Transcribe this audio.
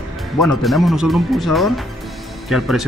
Bueno, tenemos nosotros un pulsador que al presionar